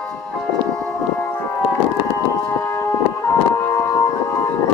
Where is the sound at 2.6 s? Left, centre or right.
Left.